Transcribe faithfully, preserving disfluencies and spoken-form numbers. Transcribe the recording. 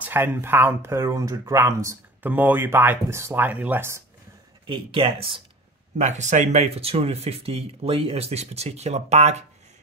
ten pounds per hundred grams. The more you buy, the slightly less it gets. Like I say, made for two hundred fifty litres, this particular bag.